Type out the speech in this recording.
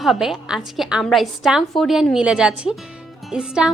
হবে। আজকে আমরা স্ট্যামফোর্ডিয়ান মিলে যাচ্ছি।